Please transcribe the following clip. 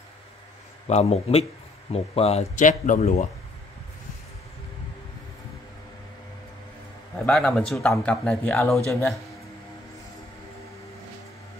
Và một mic, một chép đôm lụa. Đấy, bác nào mình sưu tầm cặp này thì alo cho em nha.